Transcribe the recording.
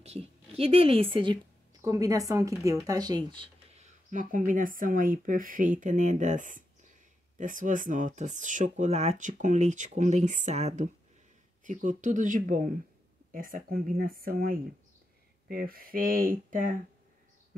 Que delícia de combinação que deu, tá, gente? Uma combinação aí perfeita, né, das suas notas. Chocolate com leite condensado. Ficou tudo de bom essa combinação aí. Perfeita.